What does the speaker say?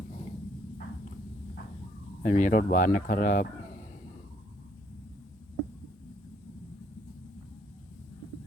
ไม่มีรสหวานนะครับ